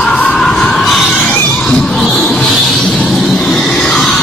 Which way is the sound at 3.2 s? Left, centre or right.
Centre.